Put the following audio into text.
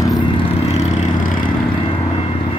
(no speech)